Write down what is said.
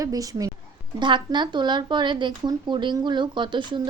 20 minute. ঢাকনা তোলার পরে দেখুন পুডিংগুলো কত সুন্দর।